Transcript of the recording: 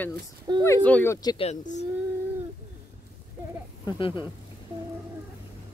Where's all your chickens?